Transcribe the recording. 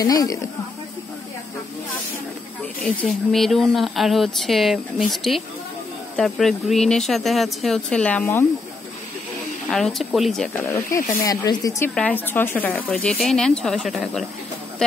এই যে দেখো, এই যে মেরুন আর হচ্ছে মিষ্টি, তারপরে গ্রিনের সাথে আছে হচ্ছে লেমন আর হচ্ছে কলিজা কালার। ওকে, তো আমি অ্যাড্রেস দিচ্ছি, প্রাইস 600 টাকা করে, যেটাই নেন 600 টাকা করে। তো।